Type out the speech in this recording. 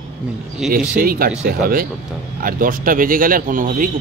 এসেই কাটতে হবে। করতে হবে। আর 10টা বেজে গেলে আর কোনোভাবেই।